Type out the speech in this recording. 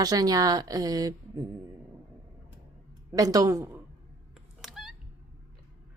Wrażenia będą.